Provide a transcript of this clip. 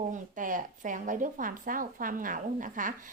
ง แต่แฝงไว้ด้วยความเศร้าความเหงานะคะ